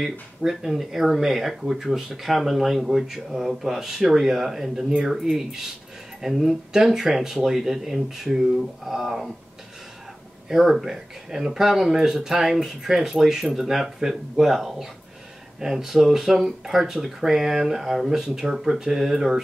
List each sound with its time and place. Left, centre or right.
0.0 s speech: centre
10.5 s speech: centre